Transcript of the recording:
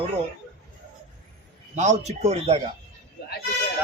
ಅವರು ನಾವು ಚಿಕ್ಕವರಿದ್ದಾಗ.